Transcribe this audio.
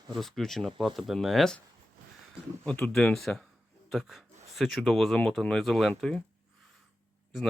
Розключена плата БМС. Отут дивимося. Так, все чудово замотано ізолентою. Не знаю,